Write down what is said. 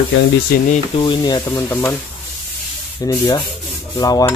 Yang di sini itu ini ya teman-teman. Ini dia lawan.